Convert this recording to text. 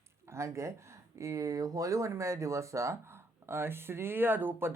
ಹಾಗೆ ಈ ಹೋಳಿ ಹುಣ್ಣಿಮೆ ದಿವಸ ಶ್ರೀಯ ರೂಪದ.